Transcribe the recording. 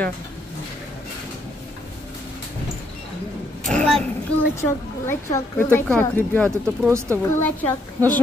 Кулачок, кулачок, кулачок. Это как, ребят? Это просто вот... Кулачок.